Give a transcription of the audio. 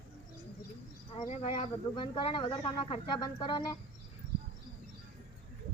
અરે ભાઈ, આ બધું બંધ કરો ને, વગર કામના ખર્ચા બંધ કરો ને.